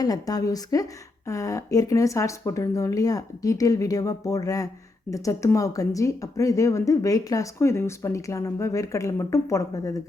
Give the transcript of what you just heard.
லதா வியூஸ்க்கு ஏற்கனவே ஷார்ட்ஸ் போட்டிருந்தோம் இல்லையா, டீட்டெயில் வீடியோவாக போடுறேன் இந்த சத்து மாவு கஞ்சி. அப்புறம் இதே வந்து வெயிட் லாஸ்க்கும் இதை யூஸ் பண்ணிக்கலாம். நம்ம வேர்க்கடலை மட்டும் போடக்கூடாது அதுக்கு.